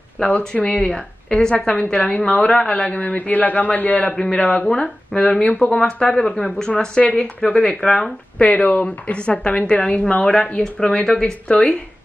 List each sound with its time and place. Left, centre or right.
0.2 s a woman's voice: centre
0.9 s a woman's voice: centre
3.0 s a man's voice: left
4.1 s a woman's voice: centre
8.4 s a woman's voice: left